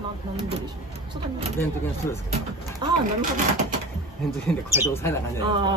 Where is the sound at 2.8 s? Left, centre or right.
Right.